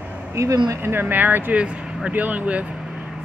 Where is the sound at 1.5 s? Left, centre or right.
Right.